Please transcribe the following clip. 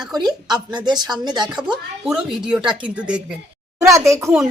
করি আপনাদের সামনে দেখাবো, পুরো ভিডিওটা কিন্তু দেখবেন। দেখুন।